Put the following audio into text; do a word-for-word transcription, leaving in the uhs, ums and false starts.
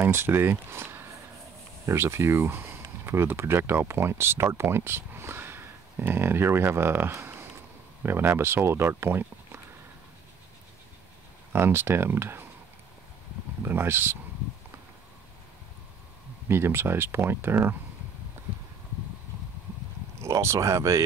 Today. Here's a few, few of the projectile points, dart points, and here we have a we have an Abasolo dart point, unstemmed, a nice medium-sized point there. We also have a